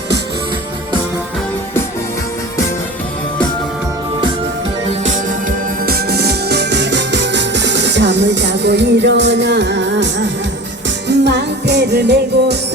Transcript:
잠을 자고 일어나 망태를 메고.